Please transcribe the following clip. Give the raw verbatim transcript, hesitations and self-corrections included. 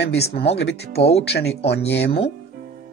Bismo mogli biti poučeni o njemu.